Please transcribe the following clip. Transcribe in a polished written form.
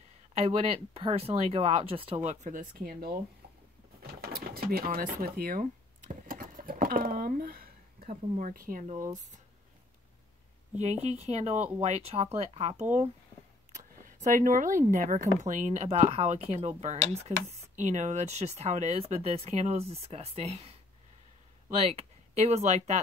I wouldn't personally go out just to look for this candle, to be honest with you. A couple more candles. Yankee Candle White Chocolate Apple. So I normally never complain about how a candle burns because, you know, that's just how it is. But this candle is disgusting. Like, it was like that.